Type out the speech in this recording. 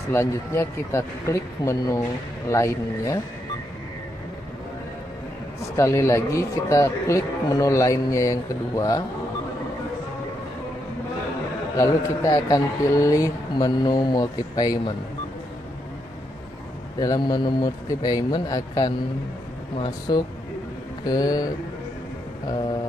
Selanjutnya kita klik menu lainnya. Sekali lagi kita klik menu lainnya yang kedua. Lalu kita akan pilih menu multi payment. Dalam menu multi payment akan masuk ke